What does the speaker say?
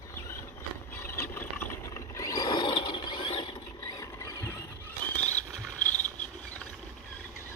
(no speech)